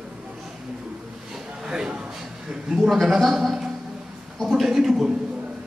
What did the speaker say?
Empu Rangganata? Apa dek iki dukun?